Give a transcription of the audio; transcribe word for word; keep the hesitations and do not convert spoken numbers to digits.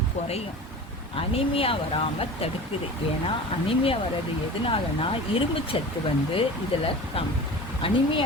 குறையும். அனிமியா வராமல் தடுக்குது. ஏன்னா அனிமியா வர்றது எதனாலனா இரும்பு சத்து வந்து இதில் கம் அனிமியா.